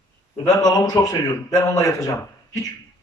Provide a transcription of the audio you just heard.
Ve ben babamı çok seviyorum. Ben onunla yatacağım. Hiç.